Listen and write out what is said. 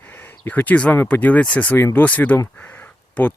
І хотів з вами поділитися своїм досвідом по